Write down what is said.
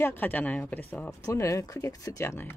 취약하잖아요. 그래서 분을 크게 쓰지 않아요.